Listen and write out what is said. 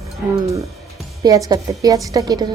পেঁয়াজ কাটতে। পেঁয়াজটা কেটে।